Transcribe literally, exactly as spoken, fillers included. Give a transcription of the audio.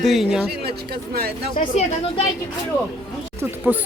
Диня. Жіночка знає. Сосед, а ну дайте кулек. Тут по.